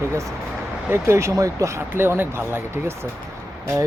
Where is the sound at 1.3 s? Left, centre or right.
Right.